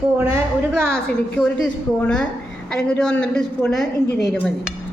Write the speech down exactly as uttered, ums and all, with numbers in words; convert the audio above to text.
Spoon ഒരു ഗ്ലാസ്സിലേക്ക് ഒരു ടീസ്പൂണ് അല്ലെങ്കിൽ ഒരു ഒന്നര ടീസ്പൂണ് ഇഞ്ചി നീര് മതി.